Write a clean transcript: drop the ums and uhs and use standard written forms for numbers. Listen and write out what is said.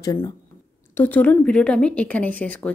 জন্য। তো চলুন ভিডিওটা আমি এখানেই শেষ করছি।